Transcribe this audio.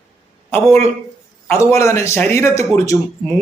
അപ്പോൾ അതുപോലെ തന്നെ ശരീരത്തെക്കുറിച്ചും.